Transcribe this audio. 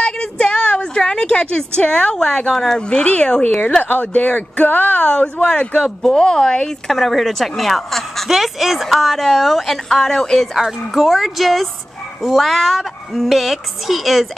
Wagging his tail. I was trying to catch his tail wag on our video here. Look, oh, there it goes. What a good boy. He's coming over here to check me out. This is Otto, and Otto is our gorgeous lab mix. He is